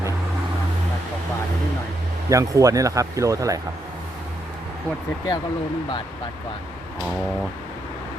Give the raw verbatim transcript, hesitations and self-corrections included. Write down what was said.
บาทกว่าๆนิดหน่อย อย่างขวดนี่แหละครับกิโลเท่าไหร่ครับ ขวดเศษแก้วก็โลนึงบาทบาทกว่า อ๋อ